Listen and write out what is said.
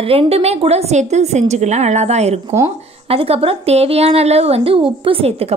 ரெண்டுமே கூட சேர்த்து செஞ்சுக்கலாம், நல்லா தான் இருக்கும். அதுக்கப்புறம் தேவையான அளவு வந்து உப்பு சேர்த்துக்க.